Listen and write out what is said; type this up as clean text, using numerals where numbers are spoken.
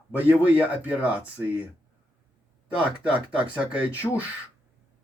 Боевые операции. Так, всякая чушь.